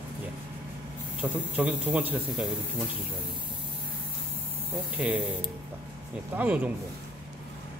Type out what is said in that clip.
예. 저기도 두 번 칠했으니까 여기도 두 번 칠해줘야 되겠죠. 오케이. 딱. 예, 딱 요 정도.